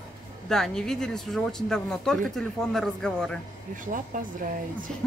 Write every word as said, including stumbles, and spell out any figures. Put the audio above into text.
Да, не виделись уже очень давно, только При... телефонные разговоры. Пришла поздравить.